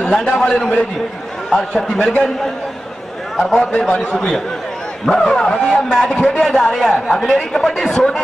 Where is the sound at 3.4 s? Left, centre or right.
Centre.